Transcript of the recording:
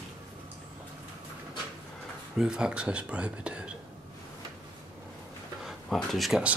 Roof access prohibited. Might have to just get a